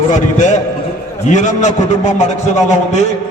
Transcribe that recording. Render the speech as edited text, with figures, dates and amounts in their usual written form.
ఎవరు అడిగితే ఈరన్న కుటుంబం మడకశిరలో ఉంది.